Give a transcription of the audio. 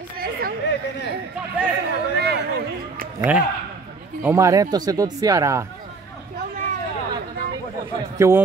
É? O Homem-Aranha é torcedor do Ceará. Porque o